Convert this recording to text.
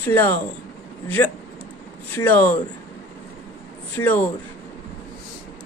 Floor, floor, floor.